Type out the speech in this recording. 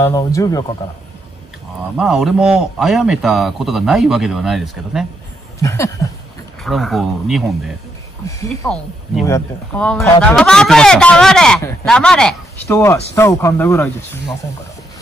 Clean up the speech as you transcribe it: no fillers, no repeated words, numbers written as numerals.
10秒かから。あ、まあ俺も殺めたことがないわけではないですけどね。これもこう2本で。 2本。どうやって。駒村、黙れ黙れ黙れ。人は舌を噛んだぐらいじゃ死にませんから。